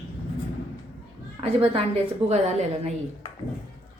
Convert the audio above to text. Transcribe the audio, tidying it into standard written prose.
अजिबात अंड्याचा भुगा झालेला नाही.